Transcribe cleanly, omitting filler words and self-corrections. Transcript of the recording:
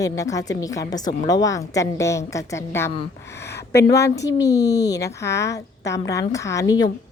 นะคะ จะมีการผสมระหว่างจันแดงกับจันดำ เป็นว่านที่มีนะคะ ตามร้านค้านิยม